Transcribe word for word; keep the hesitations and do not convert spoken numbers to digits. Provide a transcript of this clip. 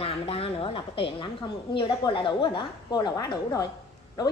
Làm ra nữa là có tiền lắm không, nhiêu đó cô là đủ rồi đó, cô là quá đủ rồi.